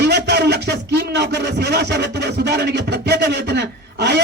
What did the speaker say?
56 lakh scheme ನೌಕರರ ಸೇವಾ ಷರತ್ತುಗಳ ಸುಧಾರಣೆಗೆ ಪ್ರತ್ಯೇಕ ವೇತನ ಆಯೋಗ.